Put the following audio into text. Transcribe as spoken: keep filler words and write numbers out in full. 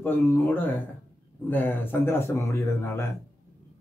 பதினொன்னோட இந்த சந்திராஷ்டமம் முடிகிறதுனால.